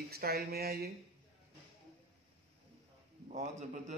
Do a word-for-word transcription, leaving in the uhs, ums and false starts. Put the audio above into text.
Style में है ये, बहुत ज़बरदस्त।